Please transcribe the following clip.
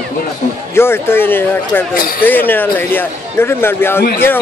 Yo estoy en el acuerdo, estoy en la alegría, no se me ha olvidado. Quiero.